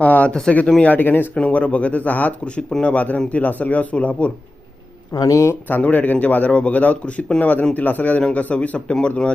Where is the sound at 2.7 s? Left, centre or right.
Left.